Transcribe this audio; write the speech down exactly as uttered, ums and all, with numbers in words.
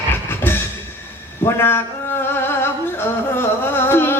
พ่อนาคเออเออ